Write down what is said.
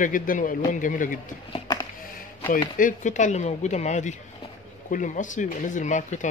جدا وألوان جميلة جدا. طيب إيه القطعة اللي موجودة معاه دي؟ كل مقص يبقى نزل معاه قطعة.